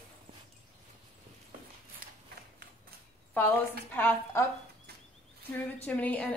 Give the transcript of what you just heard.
Follows this path up through the chimney and